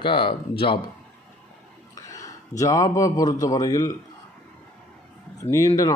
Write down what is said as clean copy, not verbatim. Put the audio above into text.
ஜாபை பொறுத்தவரையில் நீண்ட